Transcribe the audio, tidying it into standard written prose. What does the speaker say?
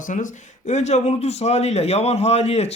Önce bunu düz haliyle, yavan haliyle.